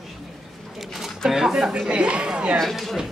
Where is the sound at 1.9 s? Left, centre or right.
Right.